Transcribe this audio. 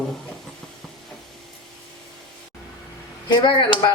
हे बघा ना.